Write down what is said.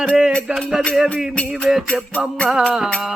అరే గంగదేవి నీవే చెప్పమ్మా.